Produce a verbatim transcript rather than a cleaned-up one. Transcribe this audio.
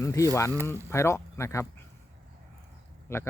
ที่หวานไพเราะนะครับ แล้วก็